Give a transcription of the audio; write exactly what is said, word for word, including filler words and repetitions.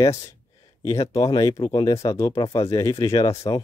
E retorna aí para o condensador para fazer a refrigeração.